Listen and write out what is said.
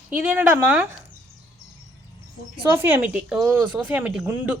இது என்னடாமா? சோஃபியா மிட்டி. ஓ, சோஃபியா மிட்டி குண்டு.